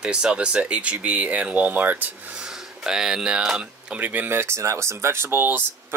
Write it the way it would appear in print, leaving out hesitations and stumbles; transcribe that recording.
They sell this at HEB and Walmart. And I'm going to be mixing that with some vegetables.